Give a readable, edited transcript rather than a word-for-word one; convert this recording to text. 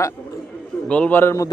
গোলবারের মধ্যে।